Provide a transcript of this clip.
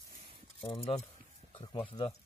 Ondan kırpması da.